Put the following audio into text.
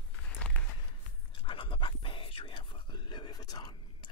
And on the back page we have Louis Vuitton.